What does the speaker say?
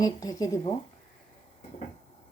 Minute ঢেকে দিব।